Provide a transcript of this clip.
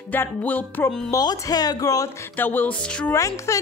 that will promote hair growth, that will strengthen